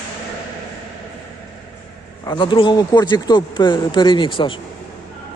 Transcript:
А на другому корті хто переміг, Саш?